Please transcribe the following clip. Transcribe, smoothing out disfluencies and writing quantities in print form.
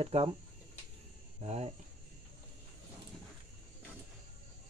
Cấm. Đấy.